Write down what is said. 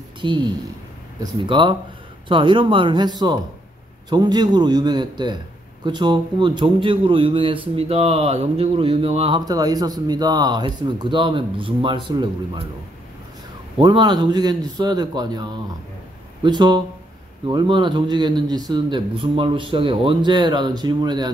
T. 됐습니까? 자, 이런 말을 했어. 정직으로 유명했대. 그쵸? 그러면 정직으로 유명했습니다. 정직으로 유명한 학자가 있었습니다. 했으면 그 다음에 무슨 말 쓸래, 우리말로? 얼마나 정직했는지 써야 될 거 아니야. 그쵸? 얼마나 정직했는지 쓰는데 무슨 말로 시작해? 언제? 라는 질문에 대한.